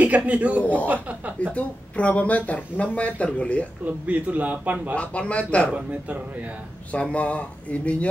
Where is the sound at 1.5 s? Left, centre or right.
Centre.